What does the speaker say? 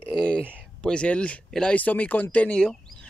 Pues él ha visto mi contenido.